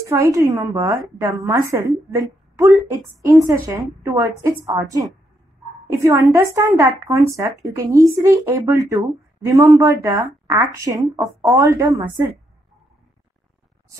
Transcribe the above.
Try to remember the muscle will pull its insertion towards its origin. If you understand that concept, you can easily able to remember the action of all the muscle.